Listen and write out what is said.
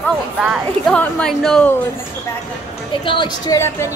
Oh, that it got in my nose. It got like straight up in.